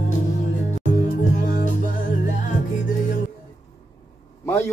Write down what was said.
Mayo.